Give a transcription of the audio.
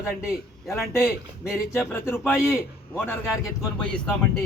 అండి. ఎలా అంటే మీరు ఇచ్చే ప్రతి రూపాయి ఓనర్ గారికి ఎత్తుకొని పోయి ఇస్తామండి.